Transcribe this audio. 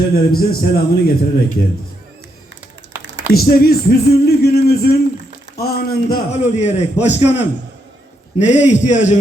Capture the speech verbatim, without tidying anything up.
Hemşehrilerimizin selamını getirerek geldik. İşte biz hüzünlü günümüzün anında alo diyerek başkanım neye ihtiyacın